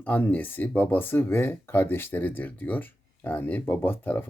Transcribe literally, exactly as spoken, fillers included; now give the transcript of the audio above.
Annesi, babası ve kardeşleridir diyor. Yani baba tarafı.